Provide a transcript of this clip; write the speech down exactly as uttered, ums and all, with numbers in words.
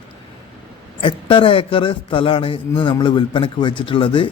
എട്ടര ഏക്കർ സ്ഥലമാണ് ഇന്ന് നമ്മൾ വിൽപ്പനയ്ക്ക് വെച്ചിട്ടുള്ളത്.